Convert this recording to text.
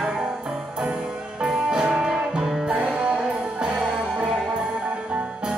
(no speech)